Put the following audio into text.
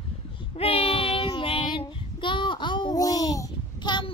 Rain, rain, go away. Come.